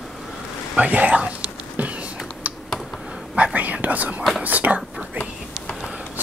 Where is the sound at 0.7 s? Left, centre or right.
Right.